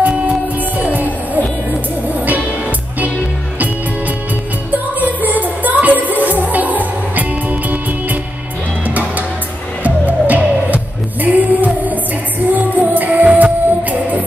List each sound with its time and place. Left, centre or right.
0.9 s music: right
5.0 s music: right